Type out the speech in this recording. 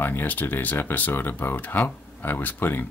On yesterday's episode about how I was putting